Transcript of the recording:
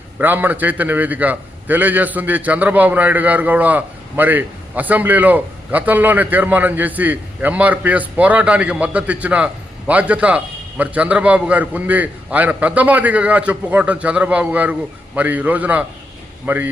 బ్రాహ్మణ చైతన్య వేదిక తెలియజేస్తుంది. చంద్రబాబు నాయుడు గారు కూడా మరి అసెంబ్లీలో గతంలోనే తీర్మానం చేసి ఎంఆర్పిఎస్ పోరాటానికి మద్దతు ఇచ్చిన బాధ్యత మరి చంద్రబాబు గారికి ఉంది. ఆయన పెద్ద మాదిగగా చెప్పుకోవటం చంద్రబాబు గారు మరి ఈ రోజున మరి.